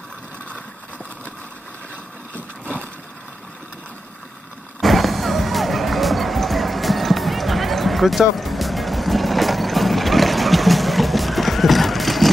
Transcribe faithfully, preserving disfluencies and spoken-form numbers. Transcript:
Good job.